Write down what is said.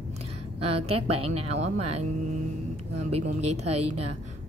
Các bạn nào mà bị mụn dậy thì nè.